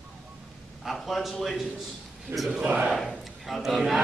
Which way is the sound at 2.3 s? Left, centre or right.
Right.